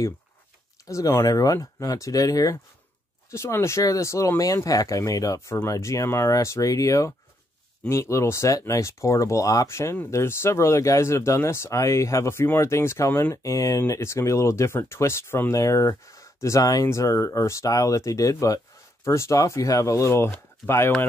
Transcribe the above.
How's it going, everyone? Not Too Dead here. Just wanted to share this little Manpack I made up for my GMRS radio. Neat little set, nice portable option. There's several other guys that have done this. I have a few more things coming, and it's going to be a little different twist from their designs or style that they did. But first off, you have a little bio.